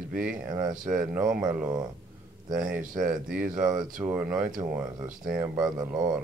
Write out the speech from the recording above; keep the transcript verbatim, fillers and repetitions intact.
Be? And I said, No, my Lord. Then he said, These are the two anointed ones that stand by the Lord.